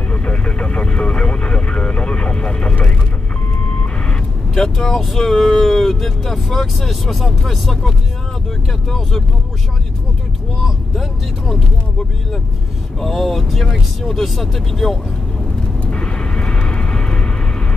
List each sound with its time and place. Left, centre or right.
0.1 s vehicle: left
4.7 s speech: centre
13.0 s speech: centre
15.9 s vehicle: left